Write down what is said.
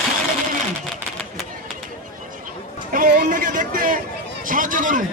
এবং অন্যকে দেখতে সাহায্য করুন।